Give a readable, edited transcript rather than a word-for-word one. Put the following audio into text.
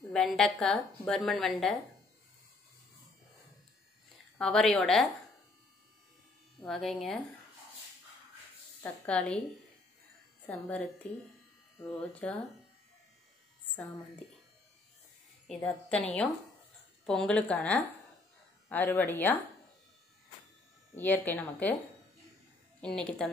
வெண்டைக்காய், பர்மன் வெண்டை, அவரையோட வகைங்க, தக்காளி, செம்பருத்தி, ரோஜா, சாமந்தி. இது அத்தனையும் பொங்கலுக்கான அறுவடையாக இயற்கை நமக்கு இன்றைக்கி தந்த.